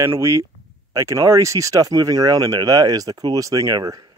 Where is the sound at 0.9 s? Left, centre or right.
Right.